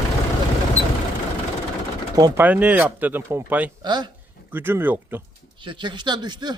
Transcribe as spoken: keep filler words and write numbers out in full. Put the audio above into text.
Pompayı niye yaptırdın pompayı? He? Gücüm yoktu. Şey, çekişten düştü.